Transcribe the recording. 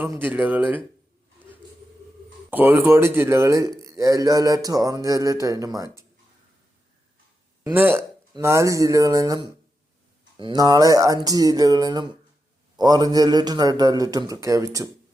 ജില്ലകളിൽ, കോഴിക്കോട് ജില്ലകളിൽ yellow alert orange alert ആയിട്ട് മാറ്റി. ഇന്ന് 4 ജില്ലകളിലും നാളെ 5 ജില്ലകളിലും ഓറഞ്ച് അലേർട്ടും റെഡ് അലേർട്ടും പ്രഖ്യാപിച്ചു.